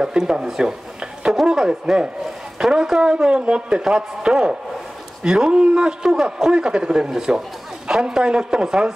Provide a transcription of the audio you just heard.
やってみたんですよ。ところがですね、プラカードを持って立つといろんな人が声かけてくれるんですよ。反対の人も賛